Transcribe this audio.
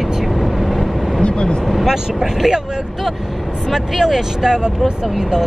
Не повезло. Ваши проблемы. Кто смотрел, я считаю, вопросов не должно.